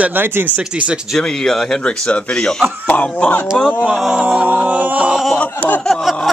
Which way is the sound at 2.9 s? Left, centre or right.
Left.